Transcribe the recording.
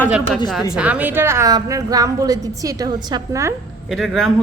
টাকা। আচ্ছা, আমি এটার আপনার গ্রাম বলে দিচ্ছি, এটা হচ্ছে আপনার এটার গ্রাম।